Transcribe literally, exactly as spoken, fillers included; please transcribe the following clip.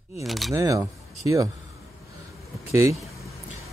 Né, ó. Aqui, ó. Ok.